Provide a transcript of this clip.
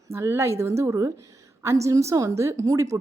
நல்லா இது வந்து ஒரு 5 நிமிஷம் வந்து மூடி போட்டு.